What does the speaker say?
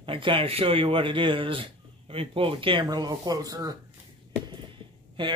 I kind of show you what it is. Let me pull the camera a little closer.